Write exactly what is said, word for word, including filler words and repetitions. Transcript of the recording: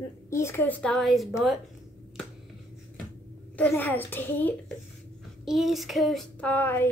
East Coast Dyes, but then it has tape, East Coast Dyes.